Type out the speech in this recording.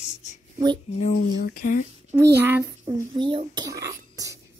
Wait. No real cat. We have real cat.